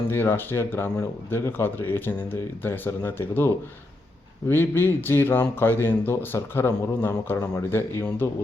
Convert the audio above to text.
ರಾಷ್ಟ್ರೀಯ ಗ್ರಾಮೀಣ ಉದ್ಯೋಗ ಖಾತ್ರಿ ಯೋಜನೆ ಎಂದು ಇದ್ದ ಹೆಸರನ್ನು ತೆಗೆದು VBG Ram ಕಾಯ್ದೆ ಎಂದು ಸರ್ಕಾರ ಮರು ನಾಮಕರಣ ಮಾಡಿದೆ. ಈ ಒಂದು.